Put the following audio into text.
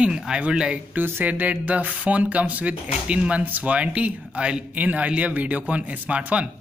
I would like to say that the phone comes with 18 months warranty in earlier Videocon smartphone.